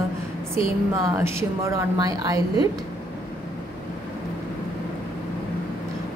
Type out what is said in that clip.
Same shimmer on my eyelid.